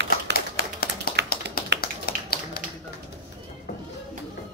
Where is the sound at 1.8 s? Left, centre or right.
Left.